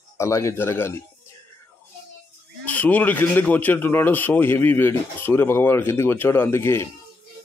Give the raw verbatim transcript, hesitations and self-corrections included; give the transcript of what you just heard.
అలాగే జరగాలి. సూర్యుడు కిందకి వచ్చేట్టున్నాడు, సో హెవీ వేడి. సూర్య భగవానుడు కిందికి వచ్చాడు, అందుకే.